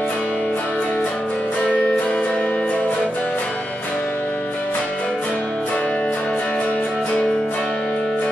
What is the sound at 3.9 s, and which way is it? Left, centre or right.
Music, centre.